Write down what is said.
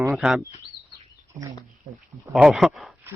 ครับ อ๋อ